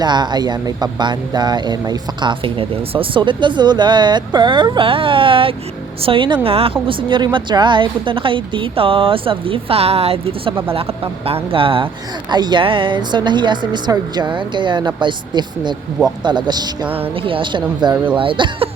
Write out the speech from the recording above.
Ayan, may pabanda and may fa-cafe na din. So, sulit na sulit! Perfect! So, yun na nga. Kung gusto nyo rin matry, punta na kayo dito sa V5, dito sa Mabalacat, Pampanga. Ayan. So, nahiya si Miss Harjan, kaya napa-stiff neck walk talaga siya. Nahiya siya ng very light.